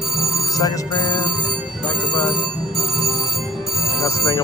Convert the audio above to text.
Second spin, back to back. And that's the thing.